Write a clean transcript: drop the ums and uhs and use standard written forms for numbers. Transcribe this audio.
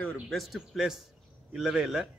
ஒரு best place இல்லவே இல்லை.